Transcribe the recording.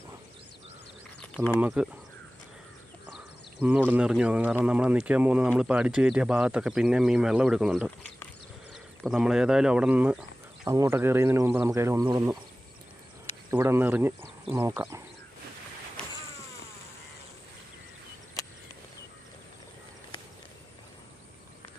അപ്പം നമുക്ക് ഒന്നുകൂടെ ഒന്ന് എറിഞ്ഞു നോക്കാം. കാരണം നമ്മൾ നിൽക്കാൻ പോകുന്ന നമ്മളിപ്പോൾ അടിച്ചു കയറ്റിയ ഭാഗത്തൊക്കെ പിന്നെ മീൻ വെള്ളം എടുക്കുന്നുണ്ട്. അപ്പോൾ നമ്മളേതായാലും അവിടെ നിന്ന് അങ്ങോട്ടൊക്കെ എറിയുന്നതിന് മുമ്പ് നമുക്കതിൽ ഒന്നുകൂടെ ഒന്ന് ഇവിടെ നിന്ന് എറിഞ്ഞ് നോക്കാം.